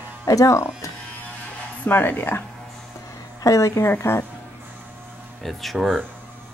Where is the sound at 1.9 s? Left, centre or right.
Left.